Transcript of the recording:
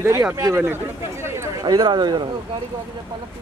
इधर ही आपकी वैनिटी। इधर आ जाओ, इधर आ जाओ।